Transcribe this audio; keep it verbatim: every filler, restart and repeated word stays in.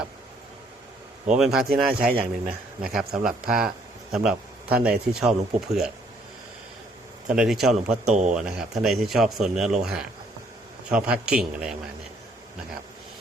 ผมว่าเป็นพระที่น่าใช้อย่างหนึ่งนะนะครับสำหรับพระสำหรับท่านใดที่ชอบหลวงปู่เผือก ท่านใดที่ชอบหลวงพ่อโตนะครับ ท่านใดที่ชอบส่วนเนื้อโลหะ ชอบพระกิ่งอะไรประมาณนี้นะครับ